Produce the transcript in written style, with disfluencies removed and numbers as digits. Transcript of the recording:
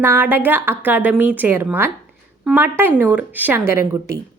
Nataka academy chairman Mattannur Sankarankutty.